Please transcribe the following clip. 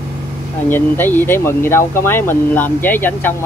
Nhìn thấy gì thấy mừng gì đâu, có máy mình làm chế cho anh xong.